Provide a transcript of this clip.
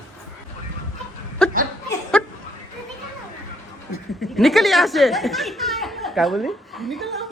निकल यहाँ से. काय बोलली?